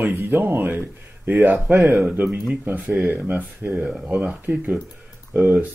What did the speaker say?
Évident. Et après, Dominique m'a fait remarquer que